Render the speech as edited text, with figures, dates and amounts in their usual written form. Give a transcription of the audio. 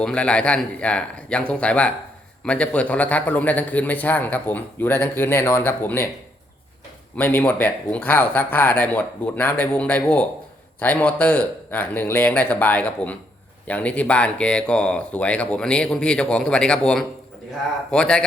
ผมหลาย ๆ ท่านยังสงสัยว่ามันจะเปิดโทรทัศน์พัดลมได้ทั้งคืนไม่ช่างครับผมอยู่ได้ทั้งคืนแน่นอนครับผมเนี่ย ไม่มีหมดแบตหุงข้าวซักผ้าได้หมด ดูดน้ำได้วงได้โว่ใช้มอเตอร์หนึ่งแรงได้สบายครับผม อย่างนี้ที่บ้านแกก็สวยครับผม อันนี้คุณพี่เจ้าของสวัสดีครับผม สวัสดีครับ พอใจ